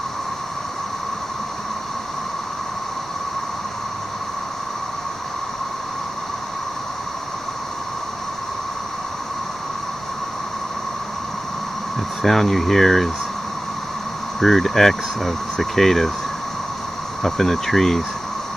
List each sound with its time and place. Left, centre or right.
12.2 s speech: centre
14.4 s speech: centre
17.2 s speech: centre